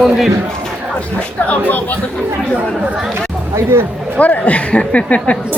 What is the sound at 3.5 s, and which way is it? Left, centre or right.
Speech, right.